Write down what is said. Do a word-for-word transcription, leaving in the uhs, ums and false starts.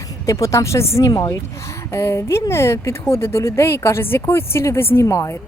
Типу, там щось знімають. Е, Він е, підходить до людей і каже: "З якою цілею ви знімаєте?"